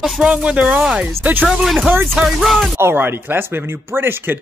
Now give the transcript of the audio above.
What's wrong with their eyes? They travel in herds, Harry, run! Alrighty, class, we have a new British kid.